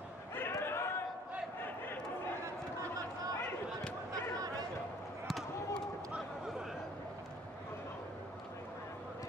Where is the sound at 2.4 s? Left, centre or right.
Right.